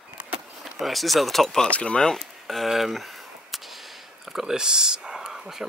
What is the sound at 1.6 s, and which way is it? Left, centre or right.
Speech, left.